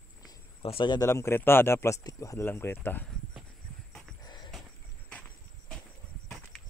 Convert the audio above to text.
Rasanya dalam kereta ada plastik, wah, dalam kereta.